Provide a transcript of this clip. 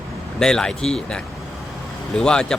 ได้หลายที่นะ หรือว่าจะ